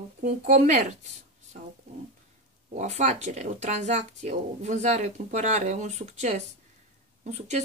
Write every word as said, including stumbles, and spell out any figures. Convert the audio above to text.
cu un comerț sau cu o afacere, o tranzacție, o vânzare, cumpărare, un succes. Un succes.